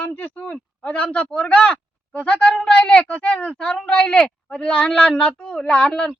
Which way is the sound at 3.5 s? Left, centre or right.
Centre.